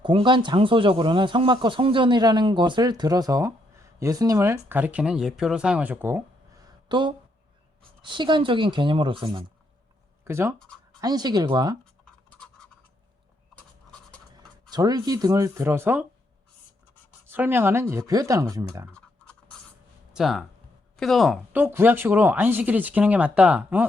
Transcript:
공간 장소적으로는 성막과 성전이라는 것을 들어서 예수님을 가리키는 예표로 사용하셨고, 또 시간적인 개념으로서는, 그죠? 안식일과 절기 등을 들어서 설명하는 예표였다는 것입니다. 자, 그래서 또 구약식으로 안식일을 지키는 게 맞다.